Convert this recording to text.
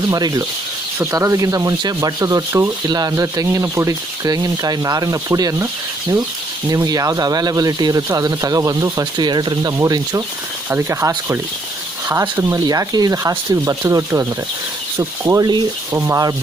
ಮರಿಗಳು. ಸೊ ತರೋದಕ್ಕಿಂತ ಮುಂಚೆ ಬಟ್ಟದೊಟ್ಟು ಇಲ್ಲ ಅಂದರೆ ತೆಂಗಿನ ಪುಡಿ, ತೆಂಗಿನಕಾಯಿ ನಾರಿನ ಪುಡಿಯನ್ನು ನೀವು ನಿಮಗೆ ಯಾವುದು ಅವೈಲಬಿಲಿಟಿ ಇರುತ್ತೋ ಅದನ್ನು ತಗೊಬಂದು ಫಸ್ಟು 2ರಿಂದ 3 ಇಂಚು ಅದಕ್ಕೆ ಹಾಸ್ಕೊಳ್ಳಿ. ಹಾಸಿದ್ಮೇಲೆ ಯಾಕೆ ಇದು ಹಾಸ್ತೀವಿ ಭತ್ತದೊಟ್ಟು ಅಂದರೆ, ಸೊ ಕೋಳಿ.